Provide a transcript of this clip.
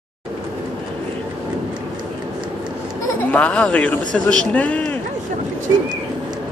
Mario, du bist ja so schnell. Ja, ich hab gechillt.